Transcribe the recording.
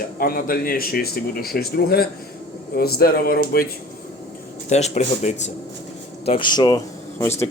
А на дальніше, якщо буду щось друге з дерева робити, теж пригодиться. Так що ось.